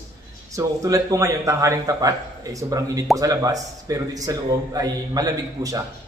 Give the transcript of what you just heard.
So tulad po ngayon, tanghaling tapat, eh, sobrang init po sa labas, pero dito sa loob ay malamig po siya.